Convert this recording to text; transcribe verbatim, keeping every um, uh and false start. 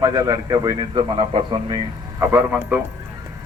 माझ्या लाडक्या बहिणीचं मनापासून मी आभार मानतो.